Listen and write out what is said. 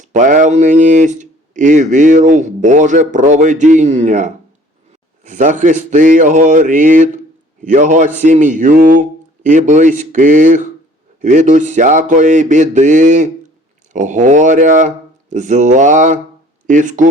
Впевненість і віру в Боже провидіння. Захисти його рід, його сім'ю і близьких від усякої біди, горя, зла і.